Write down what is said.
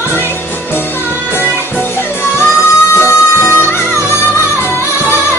(no speech)